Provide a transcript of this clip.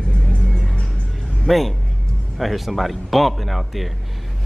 Man, I hear somebody bumping out there.